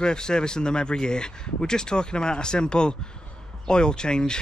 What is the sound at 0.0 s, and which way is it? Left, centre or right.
Speech, centre.